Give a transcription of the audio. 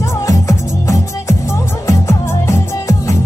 സംഘങ്ങൾ പോകുന്ന പാതകളും.